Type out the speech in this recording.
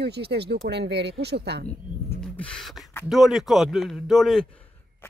Ju që ishte zhdukur Enveri, kush u tha? Doli kot, doli.